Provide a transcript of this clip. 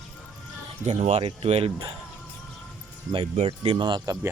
January 12, my birthday, mga.